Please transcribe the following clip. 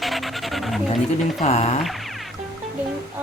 ตอนนี้ก็ดึงฝา ดึง